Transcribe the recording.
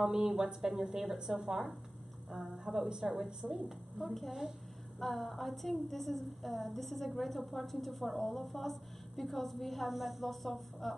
Me what's been your favorite so far. How about we start with Celine? Okay. I think this is a great opportunity for all of us because we have met lots of